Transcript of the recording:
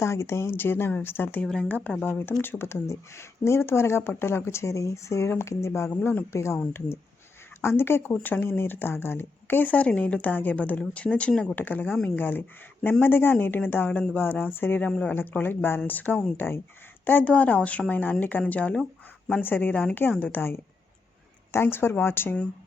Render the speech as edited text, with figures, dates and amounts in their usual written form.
తాగితే జీర్ణ వ్యవస్థ తీవ్రంగా ప్రభావితం చూపుతుంది. నీరు త్వరగా పొట్టలోకి చేరి శరీరం కింది భాగంలో నొప్పిగా ఉంటుంది. అందుకే కూర్చొని నీరు తాగాలి. ఒకేసారి నీళ్లు తాగే బదులు చిన్న చిన్న గుటకలుగా మింగాలి. నెమ్మదిగా నీటిని తాగడం ద్వారా శరీరంలో ఎలక్ట్రోలైట్ బ్యాలెన్స్గా ఉంటాయి. తద్వారా అవసరమైన అన్ని ఖనిజాలు మన శరీరానికి అందుతాయి. Thanks for watching.